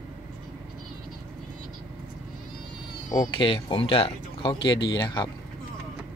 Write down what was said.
โอเค ผมจะเข้าเกียร์ D นะครับ